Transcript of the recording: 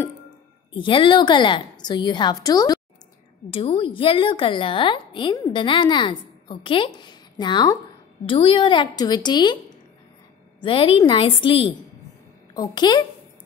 Yellow color. So you have to do yellow color in bananas. Okay. Now do your activity very nicely. Okay.